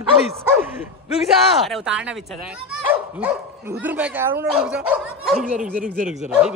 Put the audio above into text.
Please रुक जा। अरे उतारना भी अच्छा है। रुद्र मैं कह रहा हूँ ना, रुक जा रुक जा रुक जा रुक जा रुक जा भाई।